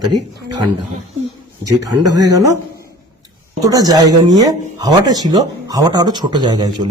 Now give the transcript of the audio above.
তাড়াতাড়ি ঠান্ডা হয়। যে ঠান্ডা হয়ে গেল, কতটা জায়গা নিয়ে হাওয়াটা ছিল, হাওয়াটা আরো ছোট জায়গায় চলে।